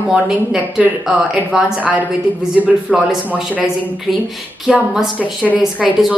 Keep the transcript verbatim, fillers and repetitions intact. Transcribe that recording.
Morning Nectar Advance Ayurvedic Visible Flawless Moisturizing Cream, क्या मस्त texture है इसका। It is.